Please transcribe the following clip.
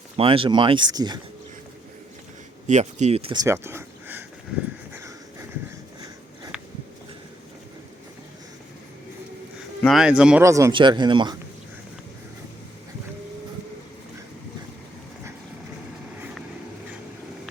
Майже майські. Є в Києві таке свято. Навіть за морозивом черги нема.